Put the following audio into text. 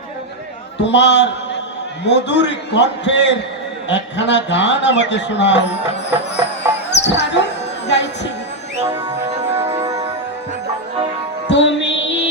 তোমার মধুর কণ্ঠের একখানা গান আমাকে শোনাও। ছাড়ুন, গাইছি। তুমি।